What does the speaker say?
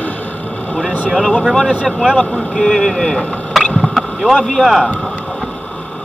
Por esse ano eu vou permanecer com ela porque eu havia